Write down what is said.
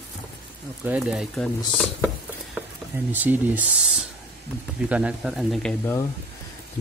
Okay, the icon is, and you see this TV connector and the cable.